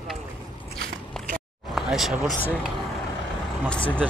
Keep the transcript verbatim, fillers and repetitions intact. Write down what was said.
আয়সা পড়ছে মসজিদের।